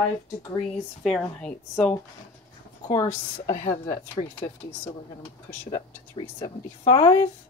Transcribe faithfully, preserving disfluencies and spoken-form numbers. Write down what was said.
Degrees Fahrenheit. So of course I had it at three fifty, so we're gonna push it up to three seventy-five.